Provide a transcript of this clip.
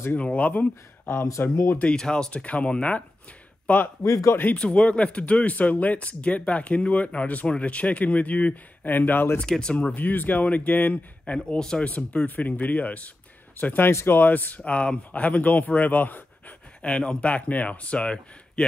Are gonna love them. So more details to come on that. But we've got heaps of work left to do, so let's get back into it. And I just wanted to check in with you and let's get some reviews going again and also some boot fitting videos. So thanks, guys. I haven't gone forever and I'm back now. So yeah.